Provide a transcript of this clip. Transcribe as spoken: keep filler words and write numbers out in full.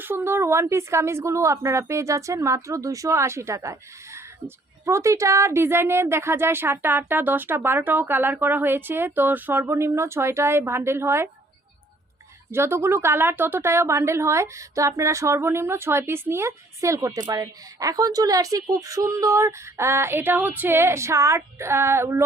সুন্দর one piece কামিজগুলো আপনারা পেয়ে যাচ্ছেন মাত্র দুইশো আশি টাকায়। প্রতিটা ডিজাইনে দেখা যায় সাতটা, আটটা, দশটা, বারোটাও কালার করা হয়েছে। তো সর্বনিম্ন ছয়টায় বান্ডেল হয়, যতগুলো কালার ততটাইও বান্ডেল হয়। তো আপনারা সর্বনিম্ন ছয় পিস নিয়ে সেল করতে পারেন। এখন চলে আসছি খুব সুন্দর, এটা হচ্ছে শার্ট।